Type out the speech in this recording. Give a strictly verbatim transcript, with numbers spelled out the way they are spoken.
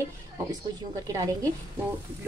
और इसको यूँ करके डालेंगे वो।